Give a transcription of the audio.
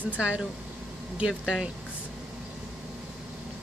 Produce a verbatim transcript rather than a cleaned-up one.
Entitled Give Thanks.